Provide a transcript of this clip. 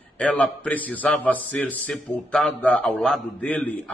Ela precisava ser sepultada ao lado dele.